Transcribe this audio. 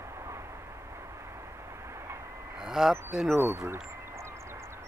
Up and over.